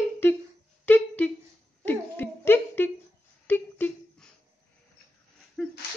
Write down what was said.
Tick tick tick tick tick tick tick tick tick.